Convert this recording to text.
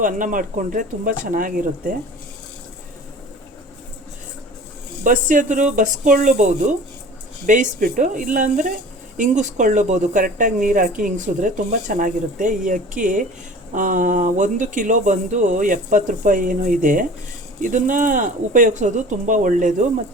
ಅನ್ನ ಮಾಡಿಕೊಂಡ್ರೆ ತುಂಬ ಚೆನ್ನಾಗಿರುತ್ತೆ. ಬಸಿದ್ರು ಬಸ್ಕೊಳ್ಳಬಹುದು ಬೇಯಿಸ್ಬಿಟ್ಟು, ಇಲ್ಲಾಂದರೆ ಇಂಗಿಸ್ಕೊಳ್ಳಬಹುದು. ಕರೆಕ್ಟಾಗಿ ನೀರು ಹಾಕಿ ಇಂಗಿಸಿದ್ರೆ ತುಂಬ ಚೆನ್ನಾಗಿರುತ್ತೆ. ಈ ಅಕ್ಕಿ 1 ಕಿಲೋ ಬಂದು 70 ರೂಪಾಯಿ ಏನೋ ಇದೆ. ಇದನ್ನು ಉಪಯೋಗಿಸೋದು ತುಂಬ ಒಳ್ಳೆಯದು. ಮತ್ತು.